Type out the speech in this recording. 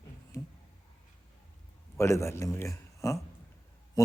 ಒಳ್ಳೆಯದಾಗಲಿ ನಿಮಗೆ. ಹಾಂ.